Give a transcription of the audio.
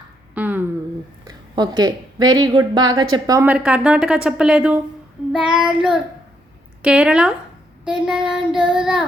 Okay, very good, బాగా చెప్పావు. మరి కర్ణాటక చెప్పలేదు. బెంగళూరు. కేరళ? తిరువనంతపురం.